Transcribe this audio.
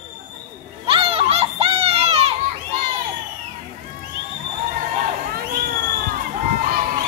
¡Vamos, José!